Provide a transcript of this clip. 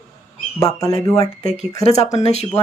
बापाला बी वाटतं की खरंच आपण नशीबवान.